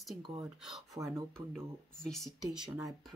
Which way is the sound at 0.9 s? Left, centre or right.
Centre.